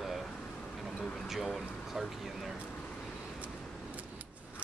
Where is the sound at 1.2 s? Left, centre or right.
Centre.